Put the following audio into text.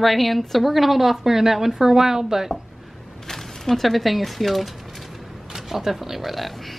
Right hand. So we're going to hold off wearing that one for a while, but once everything is healed, I'll definitely wear that.